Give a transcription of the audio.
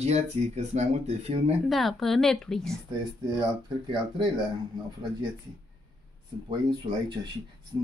Naufragiații, că sunt mai multe filme. Da, pe Netflix. Asta este, cred că e al treilea, Naufragiații. Sunt pe o insulă aici și sunt.